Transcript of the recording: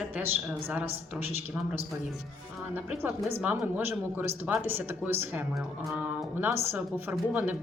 Теж зараз трошечки вам розповім. Наприклад, ми з вами можемо користуватися такою схемою. У нас пофарбоване.